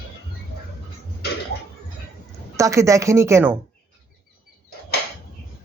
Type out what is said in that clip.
তাকে দেখেনি কেন?